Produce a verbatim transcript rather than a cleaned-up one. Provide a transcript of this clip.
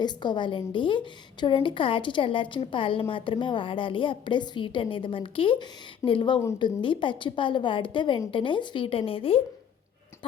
వేసుకోవాలండి. చూడండి, కాచి చల్లార్చిన పాలను మాత్రమే వాడాలి, అప్పుడే స్వీట్ అనేది మనకి నిల్వ ఉంటుంది. పచ్చి పాలు వాడితే వెంటనే స్వీట్ అనేది.